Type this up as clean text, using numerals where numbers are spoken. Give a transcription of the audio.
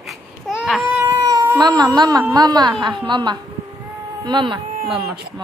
Mama, mama, mama, mama, mama, mama.